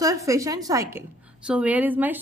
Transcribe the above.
Fish and cycle. So where is my